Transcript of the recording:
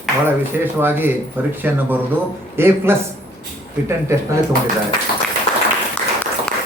ಬಹಳ ವಿಶೇಷವಾಗಿ ಪರೀಕ್ಷೆಯನ್ನು ಬರೆದು A+ return ಟೆಸ್ಟ್ನಲ್ಲಿ ತೊಗೊಂಡಿದ್ದಾರೆ.